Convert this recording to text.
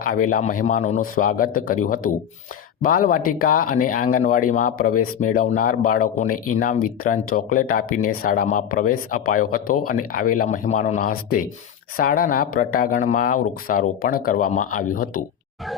આવેલા મહેમાનોનું સ્વાગત કર્યું હતું. બાલવાટિકા અને આંગણવાડીમાં પ્રવેશ મેળવનાર બાળકોને ઇનામ વિતરણ, ચોકલેટ આપીને શાળામાં પ્રવેશ અપાયો હતો અને આવેલા મહેમાનોના હસ્તે શાળાના પટાંગણમાં વૃક્ષારોપણ કરવામાં આવ્યું હતું.